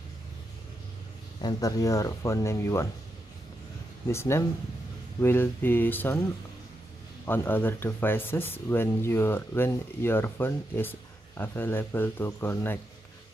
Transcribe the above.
Enter your phone name you want. This name will be shown on other devices when your phone is available to connect.